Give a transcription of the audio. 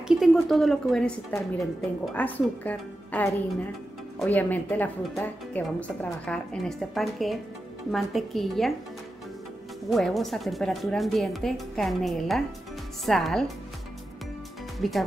Aquí tengo todo lo que voy a necesitar. Miren, tengo azúcar, harina, obviamente la fruta que vamos a trabajar en este panqué, mantequilla, huevos a temperatura ambiente, canela, sal, bicarbonato.